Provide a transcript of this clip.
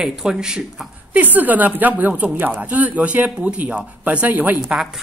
以吞噬。好，第四个呢比较不用重要啦，就是有些补体哦本身也会引发。